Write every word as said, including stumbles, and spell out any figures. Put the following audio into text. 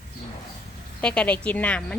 แต่ก็ได้กินน้ำมัน